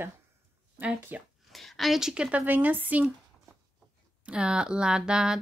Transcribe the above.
Aqui, ó. A etiqueta vem assim, lá da